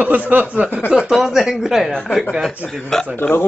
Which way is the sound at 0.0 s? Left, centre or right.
Right.